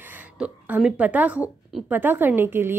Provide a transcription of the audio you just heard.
तो हमें पता करने के लिए।